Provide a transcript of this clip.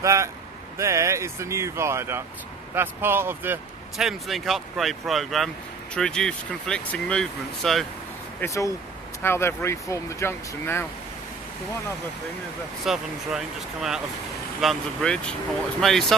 That there is the new viaduct. That's part of the Thameslink upgrade programme to reduce conflicting movement. So it's all how they've reformed the junction now. The one other thing, there's a Southern train just come out of London Bridge. Oh, it's mainly